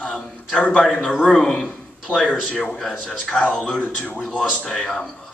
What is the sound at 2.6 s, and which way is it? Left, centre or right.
Speech, centre.